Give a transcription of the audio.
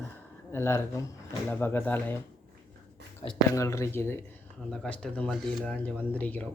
எல்லாருக்கும் எல்லா பக்கத்தாலையும் கஷ்டங்கள் இருக்குது. அந்த கஷ்டத்து மத்தியில் தான் இங்கே வந்திருக்கிறோம்.